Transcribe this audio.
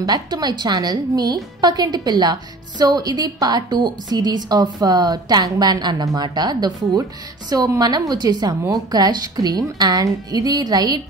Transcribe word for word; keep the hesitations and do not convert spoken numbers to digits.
Back to my channel, మీ పక్కింటి పిల్ల. So ఇది part two series of Tank Bund అన్నమాట, the food. So మనం వచ్చేసాము crush cream and ఇది రైట్.